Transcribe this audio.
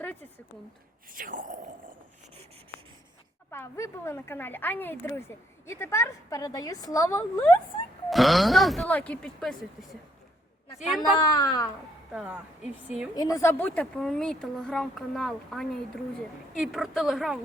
30 секунд. Папа, ви були на каналі Аня і друзі. І тепер передаю слово Лисику. Ставте лайк і підписуйтеся. На Всім канал. Так. І всім. І не забудьте про мій телеграм-канал Аня і друзі. І про телеграм.